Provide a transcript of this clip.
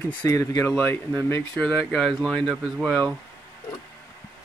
You can see it if you get a light, and then make sure that guy's lined up as well.